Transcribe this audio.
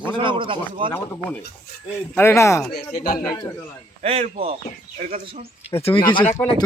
আরে না, তুমি কিছু।